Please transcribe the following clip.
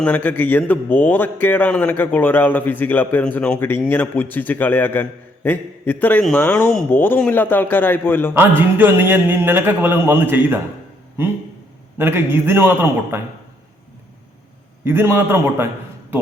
നിനക്കൊക്കെ എന്ത് ബോധക്കേടാണ് നിനക്കൊക്കെ ഉള്ള ഒരാളുടെ ഫിസിക്കൽ അപ്പിയറൻസ് നോക്കിയിട്ട് ഇങ്ങനെ പുച്ഛിച്ച് കളിയാക്കാൻ? ഇത്രയും നാണവും ബോധവും ഇല്ലാത്ത ആൾക്കാരായി പോയല്ലോ. ആ ജിന്റോ നിനക്കൊക്കെ വല്ലതും വന്ന് ചെയ്താ? നിനക്ക് ഇതിന് മാത്രം പൊട്ടാൻ, ഇതിന് മാത്രം പൊട്ടാൻ.